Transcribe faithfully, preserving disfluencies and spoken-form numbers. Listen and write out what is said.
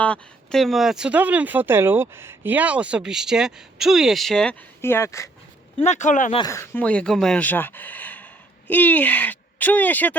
Tym cudownym fotelu ja osobiście czuję się jak na kolanach mojego męża. I czuję się.